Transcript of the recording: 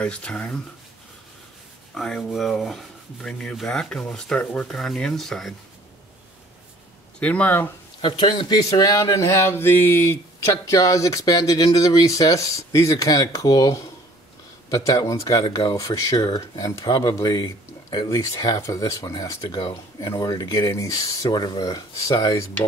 Time, I will bring you back and we'll start working on the inside. See you tomorrow. I've turned the piece around and have the chuck jaws expanded into the recess. These are kind of cool, but that one's got to go for sure. And probably at least half of this one has to go in order to get any sort of a size bowl.